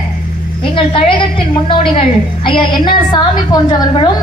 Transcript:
எங்கள் கழகத்தின் முன்னோடிகள் ஐயா NR சாமி போன்றவர்களும்.